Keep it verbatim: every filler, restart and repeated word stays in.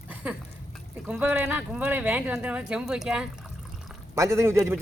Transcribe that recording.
கும்பகளைனா கும்பகளையும் வேண்டி வந்து செம்பு வைக்க. மஞ்சள் தண்ணி ஊற்றியாச்சு.